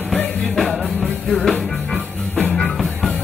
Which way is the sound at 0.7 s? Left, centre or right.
Centre.